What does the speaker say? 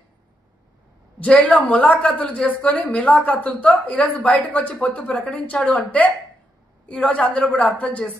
జైల్లో ములాఖాతులు చేసుకొని మిలాఖాతులతో ఈరోజు బయటకు వచ్చి పొత్తు ప్రకటించాడు అంటే ఈరోజు అందరూ కూడా అర్థం చేసుకో.